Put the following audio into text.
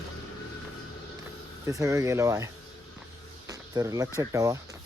ते सगळं गेलं वाया. तर लक्षात ठेवा.